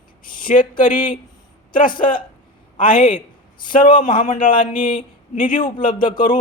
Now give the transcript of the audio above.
शेतकरी त्रस्त आहेत. सर्व महामंडळांनी निधी उपलब्ध करून.